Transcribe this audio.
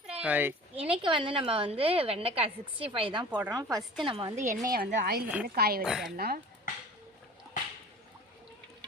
Hi. இன்னைக்கு வந்து நம்ம வந்து வெண்டைக்காய் 65 தான் போடுறோம். ஃபஸ்ட்டு நம்ம வந்து எண்ணெயை வந்து ஆயில் வந்து காய வச்சிடலாம்.